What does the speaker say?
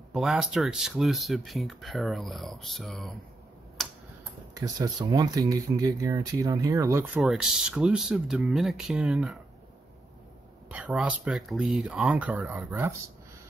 Blaster exclusive pink parallel. So I guess that's the one thing you can get guaranteed on here. Look for exclusive Dominican Prospect League on-card autographs.